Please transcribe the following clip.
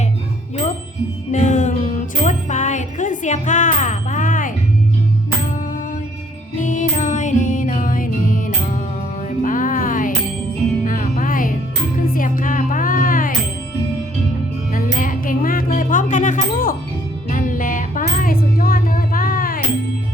ยุบหนึ่งชุดไปขึ้นเสียบค่ะไป น้อยนี่น้อยนี่น้อยนี่น้อยไป ไปขึ้นเสียบค่ะไป นั่นแหละเก่งมากเลยพร้อมกันนะคะลูก นั่นแหละไปสุดยอดเลยไป